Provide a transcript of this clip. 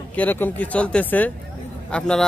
কিরকম কি চলতেছে আপনারা।